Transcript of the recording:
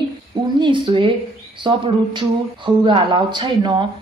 ဦးမြင့်ဆွေ စောပရူထူ ဟူဂါလောချိုင်နော်။